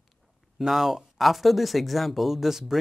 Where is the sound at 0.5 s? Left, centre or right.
Centre.